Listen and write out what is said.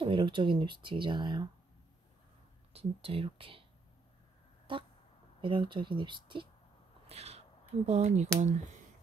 매력적인 립스틱이잖아요. 진짜 이렇게 딱 매력적인 립스틱? 한번 이건.